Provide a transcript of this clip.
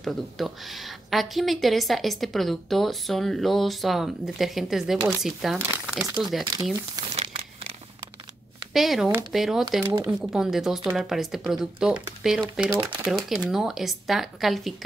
Producto. Aquí me interesa este producto, son los detergentes de bolsita, estos de aquí. Pero tengo un cupón de $2 para este producto, pero creo que no está calificado.